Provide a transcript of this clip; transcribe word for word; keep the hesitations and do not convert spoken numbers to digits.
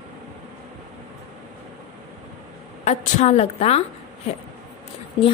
अच्छा लगता है।